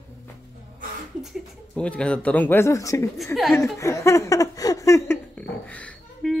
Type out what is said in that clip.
Pucha, se atoró un hueso.